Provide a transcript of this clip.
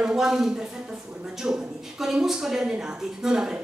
Uomini in perfetta forma, giovani, con i muscoli allenati, non avrebbero